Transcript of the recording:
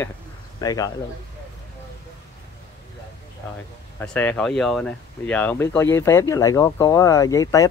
Đây khỏi luôn. Rồi, xe khỏi vô nè. Bây giờ không biết có giấy phép với lại có giấy test.